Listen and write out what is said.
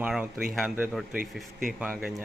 Around 300 or 350, mga ganyan.